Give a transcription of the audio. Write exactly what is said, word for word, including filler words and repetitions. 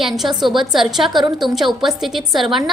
यांच्यासोबत चर्चा करून तुमच्या उपस्थितीत सर्वांना.